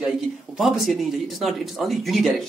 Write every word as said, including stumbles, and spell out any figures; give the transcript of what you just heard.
जाएगी, वापस ये नहीं जाएगी। It is not, it is only unidirectional.